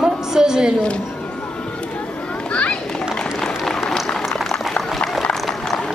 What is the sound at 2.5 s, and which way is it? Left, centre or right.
Children playing, left.